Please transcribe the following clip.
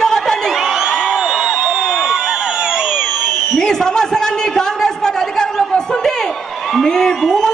కొట్టండి. మీ సమస్యలన్నీ కాంగ్రెస్ పార్టీ అధికారంలోకి వస్తుంది. మీ భూములు.